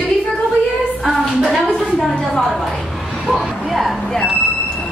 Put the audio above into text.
For a couple years, but now he's working down at Dale's Auto Body. Cool. Yeah.